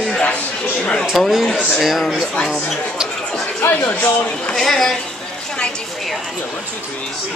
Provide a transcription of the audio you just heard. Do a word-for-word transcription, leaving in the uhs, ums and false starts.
Tony and um, How you doing, Tony? Hey, hey, hey. What can I do for you? Yeah, one, two, three.